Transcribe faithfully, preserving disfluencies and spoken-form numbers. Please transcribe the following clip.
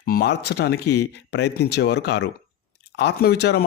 మార్చటానికి ప్రయత్నించేవారు కారు. ఆత్మవిచారం.